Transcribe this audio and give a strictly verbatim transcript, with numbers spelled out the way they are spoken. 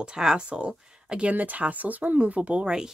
Tassel. Again, the tassel's removable right